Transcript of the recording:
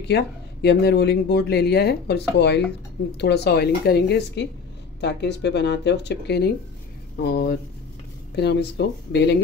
किया, ये हमने रोलिंग बोर्ड ले लिया है और इसको ऑयल थोड़ा सा ऑयलिंग करेंगे इसकी, ताकि इस पे बनाते वक्त चिपके नहीं। और फिर हम इसको बेलेंगे।